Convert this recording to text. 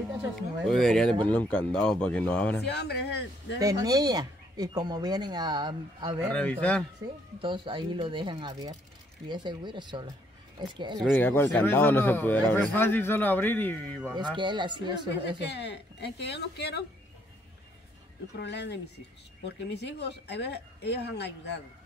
Hoy deberían de ponerle un candado para que no abra. Sí, hombre, Tenía. Y como vienen a ver. A revisar. Entonces, sí, entonces ahí lo dejan abierto. Y ese güiro solo. Es que él Sí, pero ya con el candado no se pudiera abrir. Fue fácil solo abrir y bajar. Es que él hacía eso. Es que yo no quiero el problema de mis hijos. Porque mis hijos, a veces, ellos han ayudado.